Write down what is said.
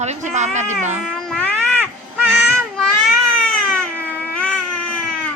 Sabi mo si Mama, di ba? Mama! Mama!